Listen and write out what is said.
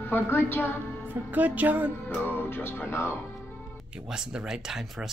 For good, John? For good, John. No, just for now. It wasn't the right time for us.